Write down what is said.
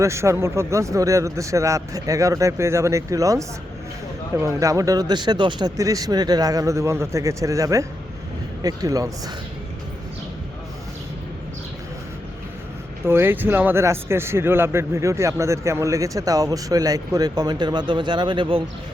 সুরেশ্বর মুলফতগঞ্জ নড়িয়ার উদ্দেশ্যে রাত 11টায় পেয়ে যাবেন একটি লঞ্চ এবং ডামুড্যার উদ্দেশ্যে 10টা 30 মিনিটে রাগা নদী বন্দর থেকে ছেড়ে যাবে একটি লঞ্চ। তো এই ছিল আমাদের আজকের শিডিউল আপডেট ভিডিওটি। আপনাদের কেমন লেগেছে তা অবশ্যই লাইক করে কমেন্টের মাধ্যমে জানাবেন এবং